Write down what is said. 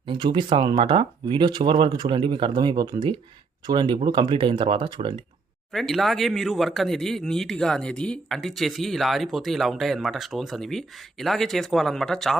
నేను చూపిస్తాను అనమాట. వీడియో చివరి వరకు చూడండి, మీకు అర్థమైపోతుంది. చూడండి, ఇప్పుడు కంప్లీట్ అయిన తర్వాత చూడండి ఫ్రెండ్. ఇలాగే మీరు వర్క్ అనేది నీట్గా అనేది అంటించేసి ఇలా ఆరిపోతే ఇలా ఉంటాయి అన్నమాట స్టోన్స్ అనేవి. ఇలాగే చేసుకోవాలన్నమాట. చాలా.